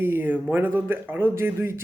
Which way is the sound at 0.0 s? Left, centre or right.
Right.